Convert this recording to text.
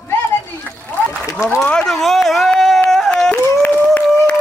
Melanie. Ik mag wel harder hoor.